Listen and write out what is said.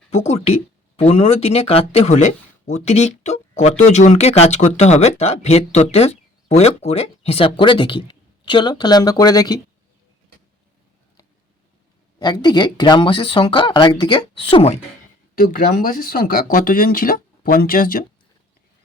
পুকুরটি 15 দিনে কাটতে হলে অতিরিক্ত কতজনকে কাজ করতে হবে তা ভেদ তত্ত্বের প্রয়োগ করে হিসাব করে দেখি। চলো তাহলে আমরা করে দেখি। একদিকে গ্রামবাসীর সংখ্যা আর একদিকে সময়। তো গ্রামবাসীর সংখ্যা কতজন ছিল? 50 জন।